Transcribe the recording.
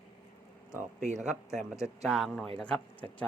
ต่อปีนะครับ แต่มันจะจางหน่อยนะครับจะจ